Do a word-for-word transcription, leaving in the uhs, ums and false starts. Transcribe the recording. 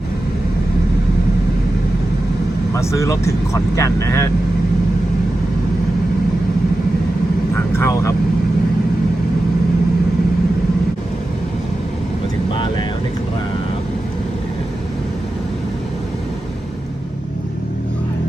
มาซื้อรถถึงขอนแก่นนะฮะ ทางเข้าครับ มาถึงบ้านแล้วนะครับ